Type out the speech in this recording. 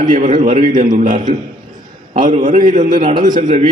காந்தி அவர்கள் வருகை தந்துள்ளார்கள். அவர் வருகை தந்து நடந்து சென்ற.